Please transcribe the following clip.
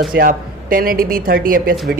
से आप 1080p 30 fps video.